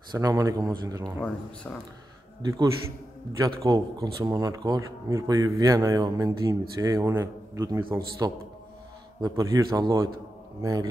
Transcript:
Selam aleikum, hoxhë i nderuar. Wa alaikum salam. Dikush gjatë kohë konsumon alkool, mirëpo i vjen ajo mendimi që e une duhet mi thonë stop dhe për hir të Allahut me.